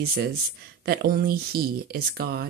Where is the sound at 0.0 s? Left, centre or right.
Right.